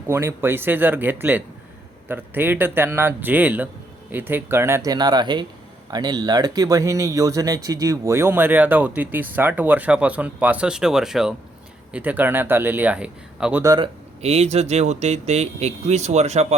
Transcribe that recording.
कोणी पैसे जर घेतलेत तर थेट त्यांना जेल इथे करण्यात येणार आहे. आणि लाडकी बहीण योजनेची जी वयोमर्यादा होती ती 60 वर्षापासून 65 वर्ष इथे करण्यात आलेली आहे. अगोदर एज जे होते ते 21 वर्षापासून.